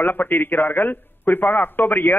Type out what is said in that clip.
கொல்லப்பட்டிருக்கிறார்கள். குறிப்பாக அக்டோபர்